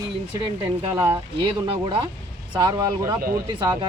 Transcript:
ఈ ఇన్సిడెంట్ వెనకాల ఏదున్నా కూడా సార్ వాళ్ళు కూడా పూర్తి సహకారం.